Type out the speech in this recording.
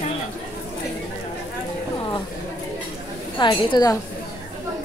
Oh. Ay, dito daw.